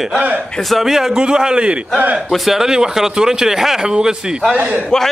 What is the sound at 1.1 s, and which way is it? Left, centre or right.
A man's voice, centre.